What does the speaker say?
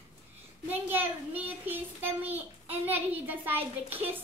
Then gave me a piece, and then he decided to kiss.